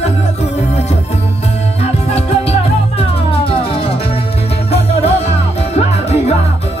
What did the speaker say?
Laguna Chapina. ¡Arriba Condoroma! ¡Condoroma! ¡Arriba!